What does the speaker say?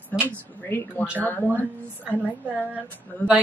That was great, Good job, Wannas. I like that.